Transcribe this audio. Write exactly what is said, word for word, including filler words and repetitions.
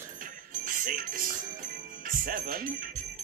Six, seven.